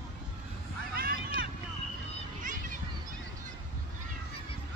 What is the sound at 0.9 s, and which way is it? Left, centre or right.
Vehicle, right.